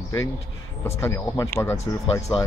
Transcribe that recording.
denkt. Das kann ja auch manchmal ganz hilfreich sein.